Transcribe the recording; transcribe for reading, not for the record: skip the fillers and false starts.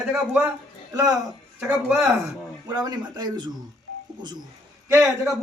જગા બુઆ, એટલે જગા બુઆ, હું રાવણની માતા એવું છું, હું પૂછું કે જગા.